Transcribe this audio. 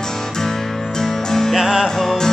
Like I hope.